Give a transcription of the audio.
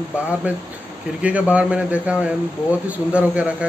बाहर में खिड़की के बाहर मैंने देखा एंड बहुत ही सुंदर होकर रखा है।